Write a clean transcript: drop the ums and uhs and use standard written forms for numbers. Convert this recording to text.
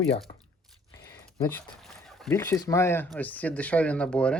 Як? Значить, більшість має ось ці дешеві набори.